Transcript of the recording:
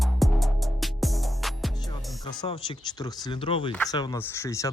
Ще один красавчик, чотирьохциліндровий, це у нас 60.